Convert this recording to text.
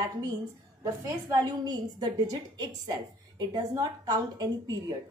That means the face value means the digit itself. It does not count any period.